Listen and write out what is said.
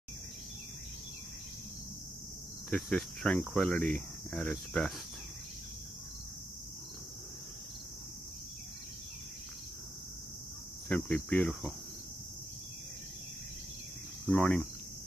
This is tranquility at its best. Simply beautiful. Good morning.